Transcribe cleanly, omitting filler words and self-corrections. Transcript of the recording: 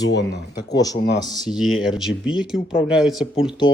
Зона. Також у нас є RGB, які управляються пультом.